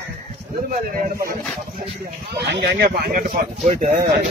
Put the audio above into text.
அங்க அங்கே அங்கிட்டு போயிட்டு.